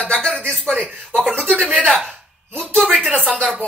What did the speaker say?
దగ్గరకు తీసుకొని ఒక నుదుటి మీద ముద్దు పెట్టిన సందర్భం.